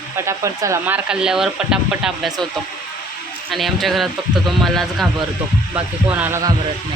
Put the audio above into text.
पटापट चला, मार खाल्ल्यावर पटापट अभ्यास होतो. आणि आमच्या घरात फक्त तो मलाच घाबरतो, बाकी कोणाला घाबरत नाही.